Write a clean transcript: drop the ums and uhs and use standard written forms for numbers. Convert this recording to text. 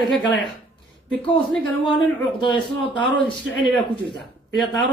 Ka galay ah, because ninkani waa nin cuqdadaysan oo Daarood iska celi baa ku jirta iyo Daarood.